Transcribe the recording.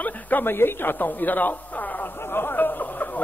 है? कहा मैं यही चाहता हूं, इधर आओ।